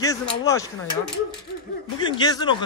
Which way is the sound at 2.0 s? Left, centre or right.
Centre.